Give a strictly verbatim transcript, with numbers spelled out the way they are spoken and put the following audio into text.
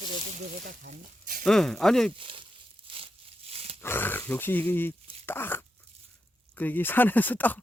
그래도 내려다 가네. 예, 아니, 하, 역시 이게 딱, 그, 이 산에서 딱.